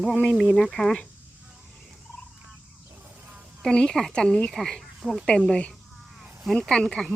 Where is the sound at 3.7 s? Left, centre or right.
Centre.